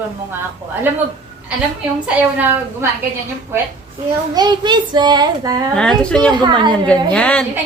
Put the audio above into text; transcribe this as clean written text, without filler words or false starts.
Mo nga ako. Alam mo yung sayaw na gumaganyan yung puwet? You make me sweat. Ah, gusto niyang gumanyan-ganyan. Yun.